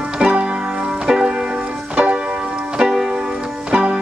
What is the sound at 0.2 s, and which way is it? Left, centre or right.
Music, right.